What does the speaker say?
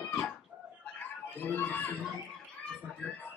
Govind Singh.